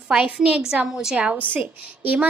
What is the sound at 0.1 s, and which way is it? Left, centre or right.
A woman's voice, right.